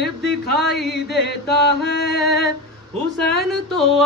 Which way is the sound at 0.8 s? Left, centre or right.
Left.